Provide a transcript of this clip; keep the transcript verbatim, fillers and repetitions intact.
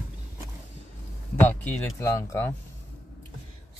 Da, kielet l-anka.